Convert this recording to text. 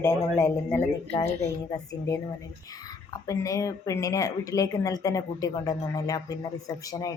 എന്നുള്ളതല്ലേ. ഇന്നലെ നിക്കാഹ് കഴിഞ്ഞ് കസിന്റെ എന്ന് പറഞ്ഞു. അപ്പം ഇന്ന് പെണ്ണിനെ വീട്ടിലേക്ക് ഇന്നലെ തന്നെ കൂട്ടി കൊണ്ടുവന്നണല്ലോ. അപ്പം ഇന്ന് റിസപ്ഷനായിട്ട്.